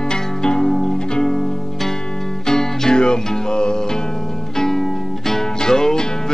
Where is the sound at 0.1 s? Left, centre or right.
Left.